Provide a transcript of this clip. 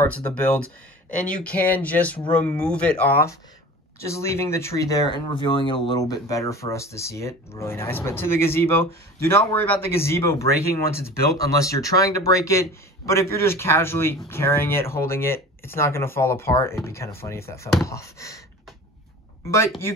Parts of the builds, and you can just remove it off, just leaving the tree there and revealing it a little bit better for us to see it. Really nice. But to the gazebo, do not worry about the gazebo breaking once it's built unless you're trying to break it. But if you're just casually carrying it, holding it, it's not going to fall apart. It'd be kind of funny if that fell off. But you